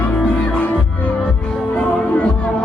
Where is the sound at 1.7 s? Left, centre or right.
Left.